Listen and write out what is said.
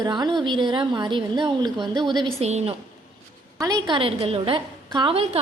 இராணுவ வீரராக மாறி வந்து அவங்களுக்கு வந்து உதவி செய்யணும். பாளையக்காரர்களோட காவல்.